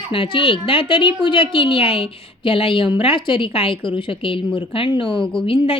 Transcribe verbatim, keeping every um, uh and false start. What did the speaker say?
कृष्णाची एकदा तरी पूजा केली आहे, ज्याला यमराज तरी काय करू शकेल? मूर्खांनो, गोविंदा.